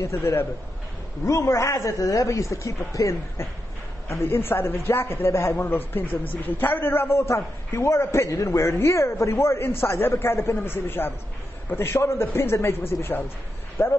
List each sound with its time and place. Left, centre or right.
0.0 s a man's voice: left
1.2 s a man's voice: left
4.1 s a man's voice: left